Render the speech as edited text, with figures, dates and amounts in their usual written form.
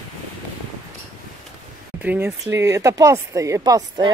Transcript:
Принесли. Это паста, паста.